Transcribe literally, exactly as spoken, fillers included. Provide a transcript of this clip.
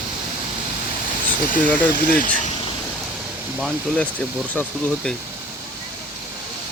সতীঘাটের bridge, বান চলে এসছে বর্ষা শুরু হতেই।